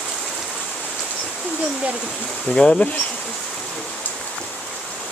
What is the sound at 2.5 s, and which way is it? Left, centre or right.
Speech, centre.